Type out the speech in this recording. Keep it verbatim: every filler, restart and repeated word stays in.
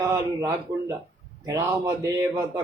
రాకుండా గ్రామ దేవత.